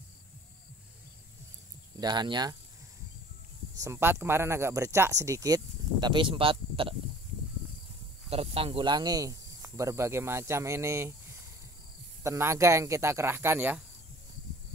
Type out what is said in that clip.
Dahannya sempat kemarin agak bercak sedikit, tapi sempat tertanggulangi berbagai macam ini tenaga yang kita kerahkan ya.